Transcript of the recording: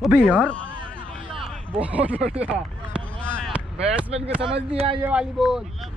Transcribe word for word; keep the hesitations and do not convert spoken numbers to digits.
अबे यार बहुत बढ़िया, बैट्समैन को समझ नहीं आई ये वाली बॉल।